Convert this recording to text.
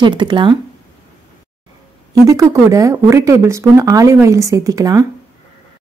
எடுத்துக்கலாம். இதுக்கு கூட 1 table spoon olive oil சேர்த்திக்கலாம்.